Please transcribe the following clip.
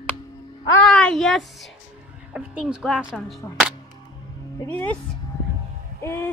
Ah, yes! Everything's glass on this phone. Maybe this is.